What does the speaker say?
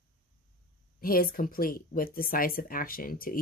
He is complete with decisive action to